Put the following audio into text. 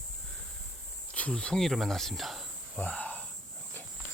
줄송이를 만났습니다. 와, 이렇게.